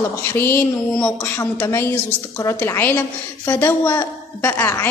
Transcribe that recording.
بحرين وموقعها متميز وسط قارات العالم، فدوا بقى.